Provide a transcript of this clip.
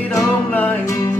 Don't lie.